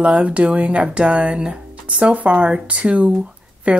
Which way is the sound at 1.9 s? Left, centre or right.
Right.